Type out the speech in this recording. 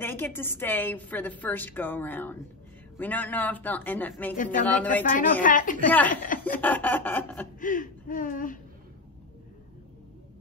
They get to stay for the first go round. We don't know if they'll end up making it all the way to the end. Cut. Yeah.